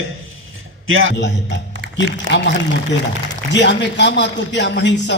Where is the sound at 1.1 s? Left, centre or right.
Left.